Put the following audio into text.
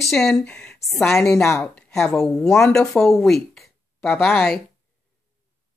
Signing out. Have a wonderful week. Bye-bye.